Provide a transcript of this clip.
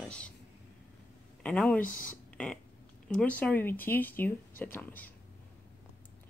We're sorry we teased you, said Thomas.